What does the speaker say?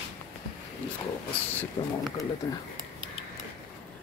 इसको वापस पे माउंट कर लेते हैं।